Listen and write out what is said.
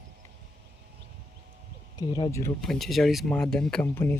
13045 Mahadhan company.